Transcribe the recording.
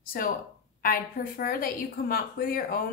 So I'd prefer that you come up with your own.